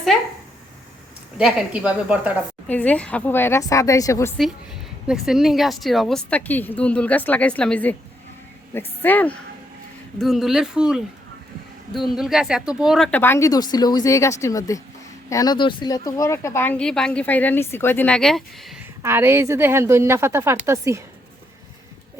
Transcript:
আছে। দেখেন কিভাবে ভর্তাটা। এই যে আপু ভাইরা ছাদে এসে পড়ছি, দেখছেন নি গাছটির অবস্থা কি? দুন্দুল গাছ লাগাইছিলাম, এই যে দেখছেন দুন্দুলের ফুল, দুন্দুল গাছ এত বড় একটা বাঙ্গি ধরছিল ওই যে এই গাছটির মধ্যে কেন ধরছিল এত বড় একটা বাঙ্গি, বাঙ্গি ফাইরা নিছি কয়দিন আগে। আর এই যে দেখেন দন্যা পাতা ফাটতাছি।